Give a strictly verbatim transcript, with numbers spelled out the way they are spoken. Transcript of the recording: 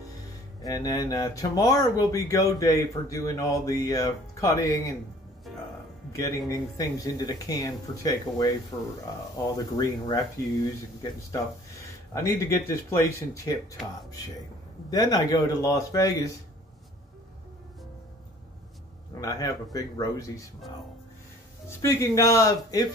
And then uh, tomorrow will be go day for doing all the uh, cutting and uh, getting things into the can for takeaway for uh, all the green refuse and getting stuff. I need to get this place in tip-top shape. Then I go to Las Vegas and I have a big rosy smile. Speaking of, if